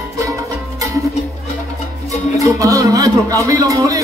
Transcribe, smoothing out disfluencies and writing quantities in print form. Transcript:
El tumbador, maestro Camilo Molina.